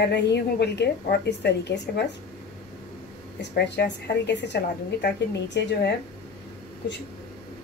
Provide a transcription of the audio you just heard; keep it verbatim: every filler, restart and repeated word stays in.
कर रही हूँ बल्कि, और इस तरीके से बस स्पैचुला से हल्के से चला दूंगी ताकि नीचे जो है कुछ।